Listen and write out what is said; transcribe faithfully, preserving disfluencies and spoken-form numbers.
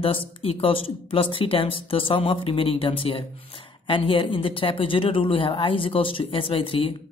Thus equals to plus three times the sum of remaining terms here. And here in the trapezoidal rule we have I is equals to h by three.